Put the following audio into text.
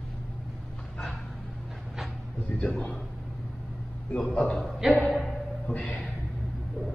Let's be gentle. You go up? Yep. Okay.